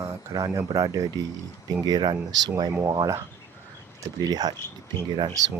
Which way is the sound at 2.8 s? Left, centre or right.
Right.